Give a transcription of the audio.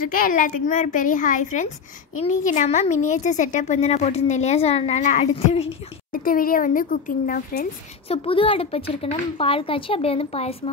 இருக்க எல்லாத்துக்குமே ஒரு பெரிய ஹாய் ஃப்ரெண்ட்ஸ். இன்றைக்கி நம்ம மினியேச்சர் செட்டப் வந்து நான் போட்டிருந்தேன் இல்லையா? ஸோ அதனால் அடுத்த வீடியோ வந்து குக்கிங் தான் ஃப்ரெண்ட்ஸ். ஸோ புது அடுப்பு வச்சுருக்கேன்னா பால் காய்ச்சி அப்படியே வந்து பாயசமாக.